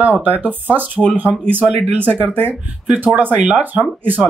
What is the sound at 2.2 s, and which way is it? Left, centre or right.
Speech, left.